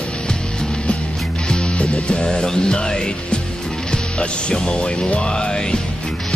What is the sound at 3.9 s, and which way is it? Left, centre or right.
Speech, left.